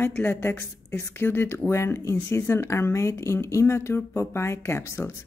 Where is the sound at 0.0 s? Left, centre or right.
Left.